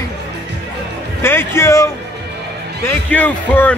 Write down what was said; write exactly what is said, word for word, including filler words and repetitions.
Thank you. Thank you for.